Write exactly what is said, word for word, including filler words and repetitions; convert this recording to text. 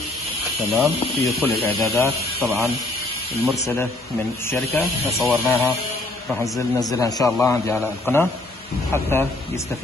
تمام، في كل الإعدادات طبعا المرسلة من الشركة، إحنا صورناها، راح ننزل ننزلها ان شاء الله عندي على القناة حتى يستفيد.